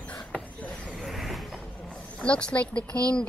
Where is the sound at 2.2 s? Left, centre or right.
Centre.